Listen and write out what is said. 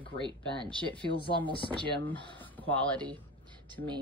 Great bench. It feels almost gym quality to me.